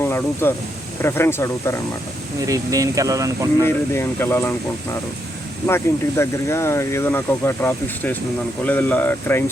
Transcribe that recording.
అడుగుతారు, ప్రిఫరెన్స్ అడుగుతారు అనమాట. మీరు దేనికి వెళ్ళాలనుకుంటున్నారు? మీరు దేనికి వెళ్ళాలనుకుంటున్నారు? నాకు ఇంటికి దగ్గరగా ఏదో నాకు ఒక ట్రాఫిక్ స్టేషన్ ఉందనుకో, లేదా క్రైమ్.